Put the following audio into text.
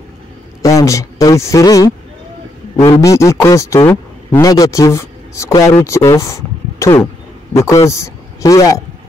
And a3 will be equals to negative square root of 2, because here.